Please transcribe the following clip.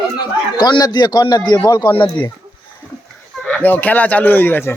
Corner দিয়ে, corner দিয়ে বল, corner দিয়ে। দেখো খেলা চালু হয়ে গেছে।